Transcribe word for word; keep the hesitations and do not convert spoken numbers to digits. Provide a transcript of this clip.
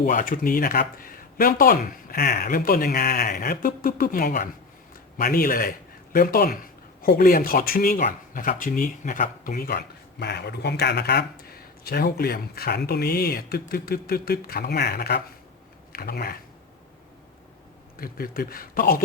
วชุดนี้นะครับ เริ่มต้นอ่าเริ่มต้นยังไงนะปึ๊บปึ๊บปึ๊บมองก่อน มานี่เลย เริ่มต้นหกเหลี่ยมถอดชิ้นนี้ก่อนนะครับ ชิ้นนี้นะครับ ตรงนี้ก่อนมามาดูพร้อมกันนะครับ ใช้หกเหลี่ยมขันตรงนี้ตึ๊ดตึ๊ดตึ๊ดตึ๊ดตึ๊ดขันออกมานะครับ ขันออกมา ตึ๊ดตึ๊ดตึ๊ดต้องออก